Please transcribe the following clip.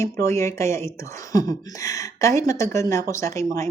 Employer kaya ito. Kahit matagal na ako sa aking mga